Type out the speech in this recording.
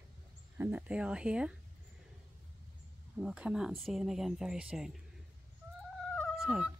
and that they are here. And we'll come out and see them again very soon. So,